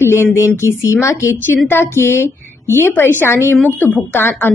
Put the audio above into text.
लेन then की सीमा के चिंता किए ये परेशानी मुक्त भुगतान।